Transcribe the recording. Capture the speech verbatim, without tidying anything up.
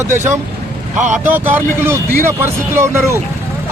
దేశం ఆ ఆటో కార్మికులు దీన పరిస్థితిలో ఉన్నారు.